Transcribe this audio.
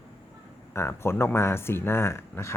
ผลออกมา 4 หน้านะครับ